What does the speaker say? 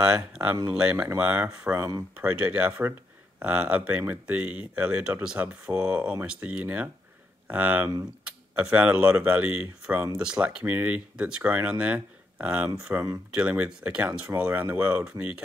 Hi, I'm Liam McNamara from Project Alfred. I've been with the Early Adopters Hub for almost a year now. I found a lot of value from the Slack community that's growing on there, from dealing with accountants from all around the world, from the UK.